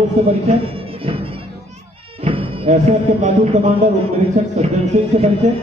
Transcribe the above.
से परिचय। एसएफ के प्लाटून कमांडर उप निरीक्षक सज्जन सिंह से परिचय।